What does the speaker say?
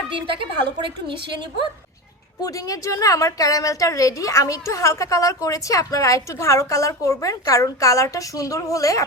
ডিমটাকে ভালো করে একটু মিশিয়ে নিব। পুডিংয়ের জন্য আমার ক্যারামেলটা রেডি। আমি একটু হালকা কালার করেছি, আপনারা একটু গাঢ় কালার করবেন, কারণ কালারটা সুন্দর হলে।